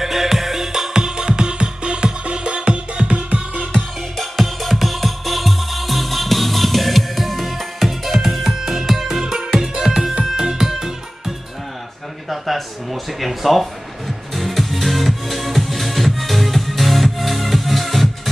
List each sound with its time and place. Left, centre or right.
0.0 s music: centre
0.9 s music: right
4.2 s music: centre
12.3 s a sound: centre